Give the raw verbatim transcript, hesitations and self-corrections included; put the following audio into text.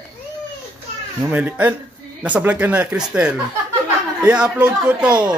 No, may li- Ay, nasa vlog ka na, Cristel. I-upload ko to.